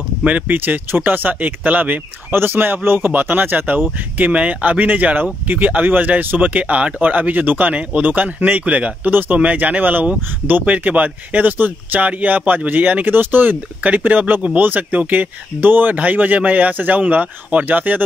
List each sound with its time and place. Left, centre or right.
0.2 s speech: right